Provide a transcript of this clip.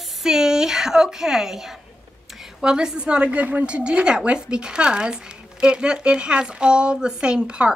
See, okay. Well, this is not a good one to do that with because it has all the same parts.